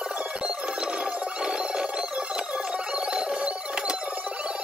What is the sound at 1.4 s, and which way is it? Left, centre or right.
Telephone bell ringing, right.